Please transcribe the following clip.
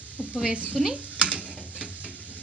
ఉప్పు వేసుకుని.